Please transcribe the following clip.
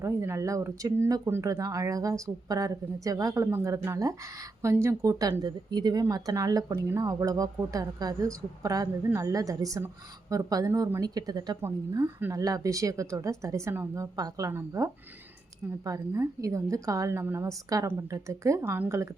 இது நல்லா ஒரு சின்ன குன்று தான், அழகாக சூப்பராக இருக்குங்க. செவ்வாய்க்கிழமைங்கிறதுனால கொஞ்சம் கூட்டம் இருந்தது. இதுவே மற்ற நாளில் போனீங்கன்னா அவ்வளோவா கூட்டம் இருக்காது. சூப்பராக இருந்தது. நல்ல தரிசனம். ஒரு 11 மணி கிட்டத்தட்ட போனீங்கன்னா நல்ல அபிஷேகத்தோட தரிசனம் வந்து பார்க்கலாம் நம்ம. பாருங்கள், இது வந்து கால் நம்ம நமஸ்காரம் பண்ணுறதுக்கு ஆண்களுக்கு.